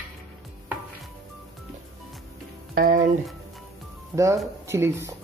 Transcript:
And the chilies.